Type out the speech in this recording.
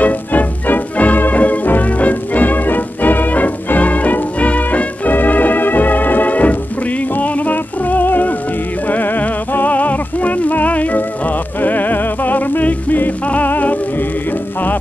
Bring on that rosy weather when life's a feather, make me happy, happy.